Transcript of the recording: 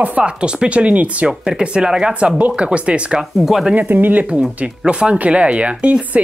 Affatto, specie all'inizio, perché se la ragazza abbocca quest'esca, guadagnate 1000 punti. Lo fa anche lei, eh. Il